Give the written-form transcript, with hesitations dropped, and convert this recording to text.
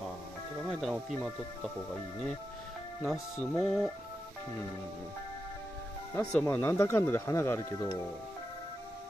って考えたらもうピーマン取った方がいいね。ナスも、ナスはまあなんだかんだで花があるけど、